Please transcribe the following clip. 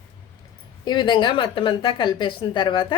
ఈ విధంగా మొత్తం అంతా కలిపేసిన తర్వాత